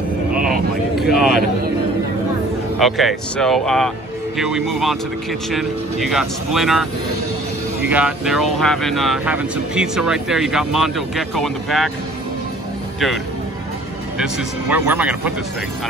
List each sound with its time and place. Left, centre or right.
0.9 s speech: centre
2.8 s speech: centre
14.1 s speech: centre